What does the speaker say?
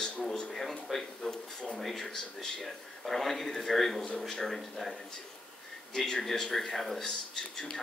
Schools. We haven't quite built the full matrix of this yet, but I want to give you the variables that we're starting to dive into. Did your district have a two